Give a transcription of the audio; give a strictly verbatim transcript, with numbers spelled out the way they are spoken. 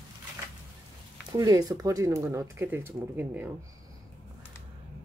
분리해서 버리는 건 어떻게 될지 모르겠네요.